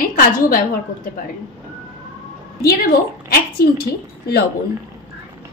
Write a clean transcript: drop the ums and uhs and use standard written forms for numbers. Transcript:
কাজুও ব্যবহার করতে পারেন। দিয়ে দেব 1 চিমটি লবণ।